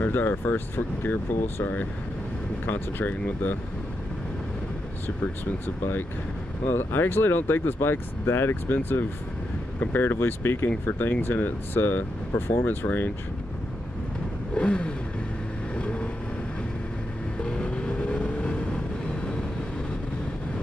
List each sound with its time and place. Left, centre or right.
0.0 s speech: left
5.0 s speech: left
8.6 s speech: left
10.0 s speech: left
10.9 s speech: left
14.5 s vehicle: left
17.4 s vehicle: centre